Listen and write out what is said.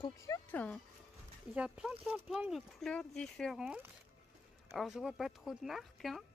Trop cute. Il y a plein, plein, plein de couleurs différentes. Alors, je vois pas trop de marques, hein.